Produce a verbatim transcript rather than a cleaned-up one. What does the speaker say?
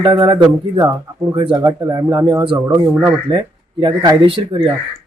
म्हणटा जाल्यार धमकी दा, आपूण खंय झगडटले. आमी आमी हांगा झगडोंक येवंक ना म्हटलें, कित्याक तें कायदेशीर करया.